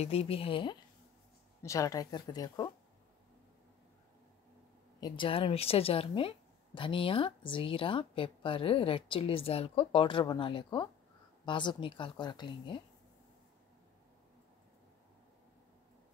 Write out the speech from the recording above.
Healthy भी है ये, इंशाल्लाह ट्राई करके देखो। एक jar, mixture jar में धनिया, ज़ीरा, pepper, red chillies डाल को पाउडर बना ले को बाजू निकाल को रख लेंगे।